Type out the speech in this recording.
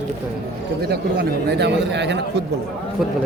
কিন্তু এটা কুরবানি হবে না, এটা আমাদের এখানে খুদ বলে। খুদ বলে।